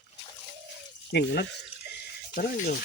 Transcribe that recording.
Yan, gunod. Tara, yun.